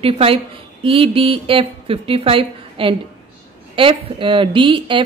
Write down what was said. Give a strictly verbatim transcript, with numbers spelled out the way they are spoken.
Five, E D F fifty-five and F uh, D F.